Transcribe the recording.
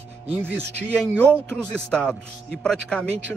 investia em outros estados e praticamente